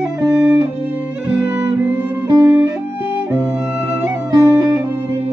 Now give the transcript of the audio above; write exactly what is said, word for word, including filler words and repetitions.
(no speech)